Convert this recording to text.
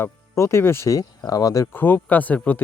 প্রতিবেশী, আমাদের খুব কাছের।